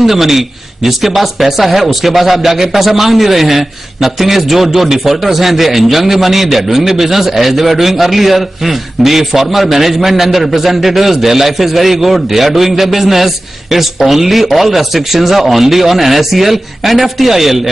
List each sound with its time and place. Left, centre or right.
0.0 s speech: centre